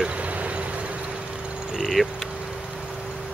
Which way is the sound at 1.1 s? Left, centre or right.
Right.